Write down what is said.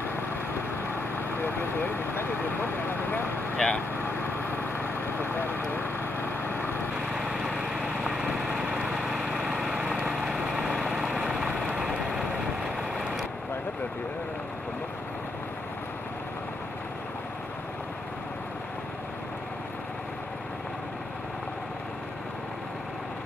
Phía dưới mình cách cái cột mốc này 50 mét. Dạ. Cột ra bên dưới. Quay hết về phía cột mốc.